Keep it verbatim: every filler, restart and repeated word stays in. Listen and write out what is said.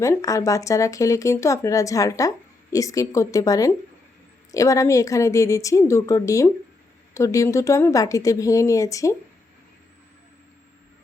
আর বাচ্চারা খেলে কিন্তু আপনারা ঝালটা স্কিপ করতে পারেন। এবার আমি এখানে দিয়ে দিচ্ছি দুটো ডিম। তো ডিম দুটো আমি বাটিতে ভেঙে নিয়েছি।